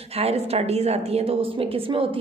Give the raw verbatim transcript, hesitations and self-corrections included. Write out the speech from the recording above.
Higher studies आती हैं तो उसमें किस में होती है?